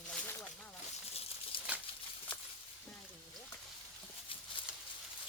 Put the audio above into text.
เราอ้วนมากวะ ง่ายดีเด้อ